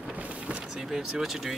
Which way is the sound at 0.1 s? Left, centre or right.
Right.